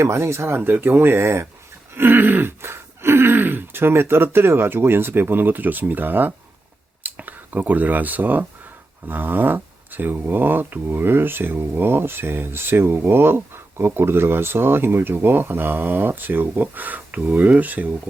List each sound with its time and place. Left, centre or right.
0.0 s speech: right
0.5 s speech: right
2.0 s speech: right